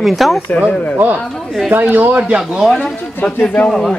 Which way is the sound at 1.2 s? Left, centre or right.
Centre.